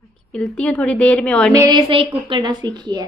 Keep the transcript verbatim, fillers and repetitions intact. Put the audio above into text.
मिलती हूँ थोड़ी देर में। और मेरे से ही कुक करना सीखी है।